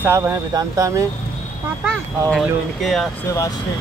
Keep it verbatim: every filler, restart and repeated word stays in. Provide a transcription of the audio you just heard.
साहब हैं वेदांता में पापा और इनके आशीर्वाद से।